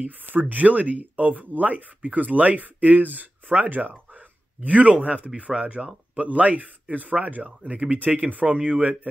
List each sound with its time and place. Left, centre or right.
0.0 s speech: right